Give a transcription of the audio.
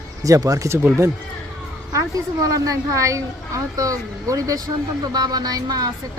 জি আপু, আর কিছু বলবেন? আর কিছু বলার নাই ভাই, আমার তো গরিবের সন্তান, তো বাবা নাই, মা আছে।